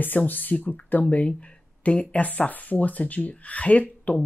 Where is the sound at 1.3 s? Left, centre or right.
Left.